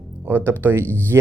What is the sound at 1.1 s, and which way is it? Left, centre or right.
Speech, right.